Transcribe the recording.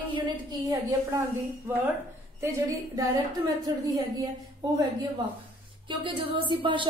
یونٹ کی ہیگی ہے پڑھاؤن دی؟ ورڈ۔ تے جیہڑی ڈائریکٹ میتھڈ دی ہیگی ہے، اوہ ہیگی ہے واک، کیونکہ جدوں اسیں بھاشا